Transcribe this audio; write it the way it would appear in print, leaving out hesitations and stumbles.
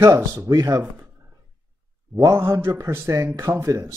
Because we have 100% confidence.